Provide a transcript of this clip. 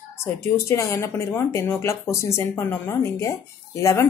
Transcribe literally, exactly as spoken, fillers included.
So Tuesday நாங்கள் என்ன பண்ணிடுவோம், ten o'clock question send பண்ணோம்னா நீங்கள் லெவன்.